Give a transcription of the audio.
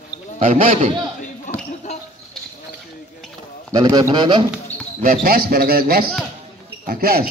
Almoite. Balik kay Bruno. The pass para kay Aguas. Akyas.